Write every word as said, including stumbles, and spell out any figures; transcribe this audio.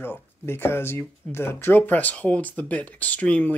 Drill, because you the drill press holds the bit extremely.